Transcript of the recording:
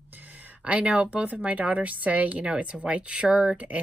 I know both of my daughters say, you know, it's a white shirt.